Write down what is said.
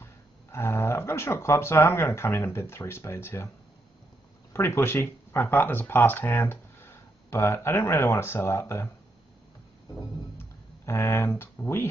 I've got a short club, so I'm going to come in and bid 3 spades here. Pretty pushy. My partner's a passed hand, but I didn't really want to sell out there. And we